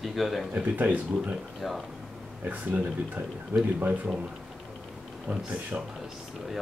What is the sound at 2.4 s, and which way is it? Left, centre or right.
Speech, right.